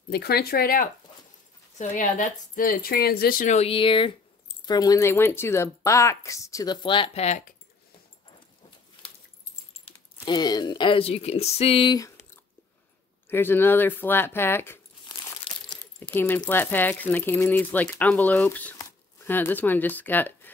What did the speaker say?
They crunch right out. So yeah, that's the transitional year from when they went to the box to the Flatpack. And as you can see, here's another flat pack. They came in flat packs and they came in these like envelopes. This one just got